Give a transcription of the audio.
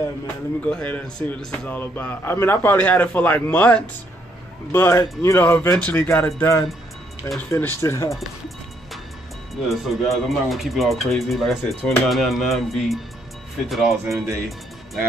Man, let me go ahead and see what this is all about. I mean, I probably had it for like months, but you know, eventually got it done and finished it up. Yeah, so guys, I'm not gonna keep it all crazy. Like I said, $29.99 beat $50 in a day. Like